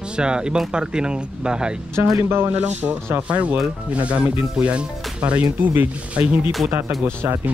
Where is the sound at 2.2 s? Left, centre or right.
Right.